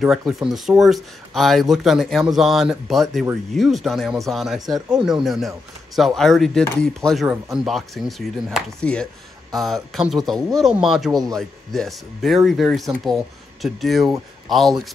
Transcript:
Directly from the source. I looked on Amazon, but they were used on Amazon. I said, oh, no, no, no. So I already did the pleasure of unboxing, so you didn't have to see it. Comes with a little module like this. Very, very simple to do. I'll